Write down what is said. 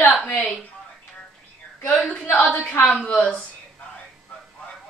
At me. Go look in the other cameras.